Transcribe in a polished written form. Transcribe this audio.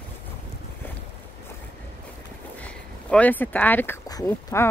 Ovdje se Tarik kupao.